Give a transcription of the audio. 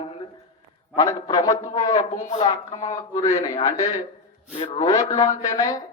ఉంది. మనకి ప్రభుత్వ భూముల ఆక్రమణలకు గురైనాయి. అంటే మీరు రోడ్లు ఉంటేనే.